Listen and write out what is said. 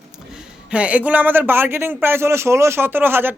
হ্যাঁ, এগুলো আমাদের বার্গেনিং প্রাইস হলো 16-17 হাজার।